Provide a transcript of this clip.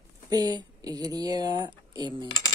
P, Y, M.